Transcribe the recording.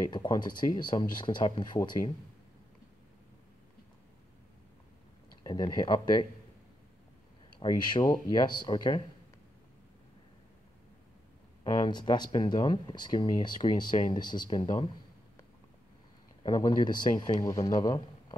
The quantity, so I'm just going to type in 14 and then hit update. Are you sure? Yes, okay. And that's been done. It's giving me a screen saying this has been done. And I'm going to do the same thing with another.